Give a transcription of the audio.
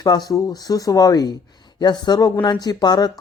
विश्वासू, सुस्वभावी या सर्व गुणांची पारख.